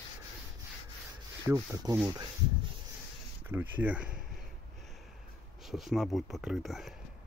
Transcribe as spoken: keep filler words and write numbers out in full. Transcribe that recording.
Все в таком вот ключе. Сосна будет покрыта.